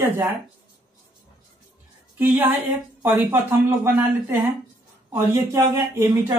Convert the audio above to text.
जाए कि यह एक परिपथ हम लोग बना लेते हैं और ये क्या हो गया, एमीटर।